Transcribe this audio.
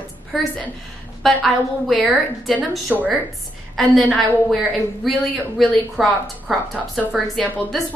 Person. But I will wear denim shorts, and then I will wear a really, really cropped crop top. So for example, this